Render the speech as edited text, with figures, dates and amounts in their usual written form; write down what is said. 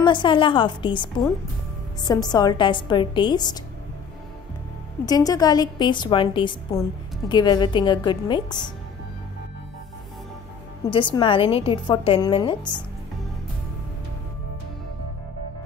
Masala half teaspoon, some salt as per taste, ginger garlic paste 1 teaspoon. Give everything a good mix. Just marinate it for 10 minutes.